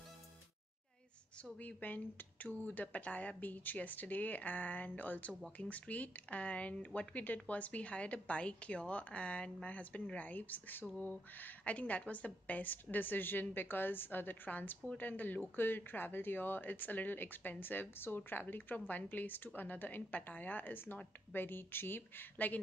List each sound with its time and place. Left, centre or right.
1.6 s speech: left